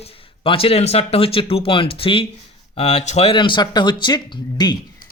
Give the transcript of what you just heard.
পাঁচের অ্যান্সারটা হচ্ছে 2.3, ছয়ের অ্যান্সারটা হচ্ছে ডি।